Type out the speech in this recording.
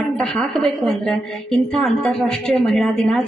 ಮಟ್ಟ ಹಾಕಬೇಕು ಅಂದ್ರೆ ಇಂಥ ಅಂತಾರಾಷ್ಟ್ರೀಯ ಮಹಿಳಾ ದಿನಾಚರಣೆ.